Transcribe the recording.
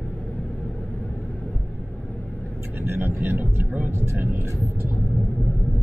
And then at the end of the road, turn left.